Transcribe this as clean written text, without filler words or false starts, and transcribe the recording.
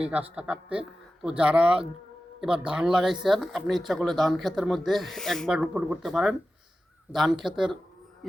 এই গাছটা কাটতে। তো যারা এবার ধান লাগাইছেন, আপনি ইচ্ছা করলে ধান ক্ষেতের মধ্যে একবার রোপণ করতে পারেন। ধান ক্ষেতের।